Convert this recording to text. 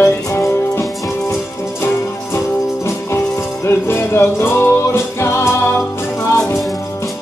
There's been a load of compromising.